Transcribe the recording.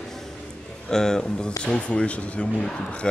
Omdat het zoveel is dat het heel moeilijk te begrijpen.